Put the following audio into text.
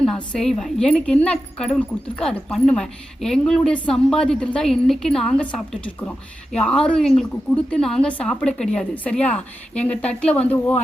நான் செய்வேன். எனக்கு என்ன கடவுள் கொடுத்துருக்கு அதை பண்ணுவேன். எங்களுடைய சம்பாத்தியத்தில் தான் இன்றைக்கி நாங்கள் சாப்பிட்டுட்டு இருக்கிறோம். யாரும் எங்களுக்கு கொடுத்து நாங்கள் சாப்பிட கிடையாது. சரியா? எங்கள் தட்டில் வந்து ஓ.